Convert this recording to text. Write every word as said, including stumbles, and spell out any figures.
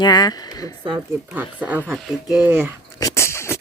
ยา ลูกสาวเก็บผักจะเอาผักแก่